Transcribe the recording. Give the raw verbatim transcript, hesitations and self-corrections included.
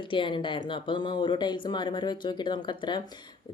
ചെയ്യാനുണ്ടായിരുന്നു. അപ്പോൾ നമ്മൾ ഓരോ ടൈൽസ് മാറി മാറി വെച്ച് നോക്കിയിട്ട് നമുക്കത്ര.